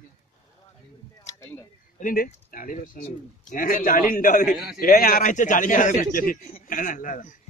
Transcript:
ചളി ഉണ്ടോ? ഞായറാഴ്ച ചളി ഇല്ലാതെ കുളിക്കല് നല്ലതാ.